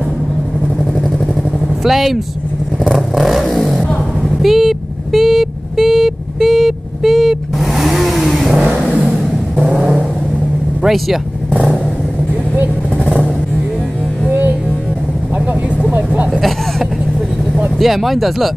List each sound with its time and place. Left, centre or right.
1.9 s speech: centre
2.9 s vehicle: centre
9.0 s music: centre
10.8 s speech: centre
13.0 s vehicle: right
17.7 s speech: centre